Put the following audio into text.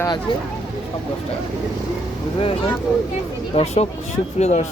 আছে সব 10 টাকা, বুঝতে পেরেছেন দর্শক? সুপ্রিয় দর্শক।